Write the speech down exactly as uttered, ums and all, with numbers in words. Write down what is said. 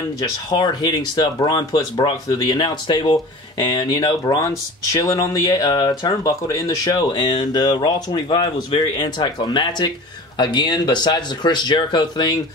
Just hard-hitting stuff. Braun puts Brock through the announce table, and, you know, Braun's chilling on the uh, turnbuckle to end the show, and uh, Raw twenty-five was very anticlimactic. Again, besides the Chris Jericho thing,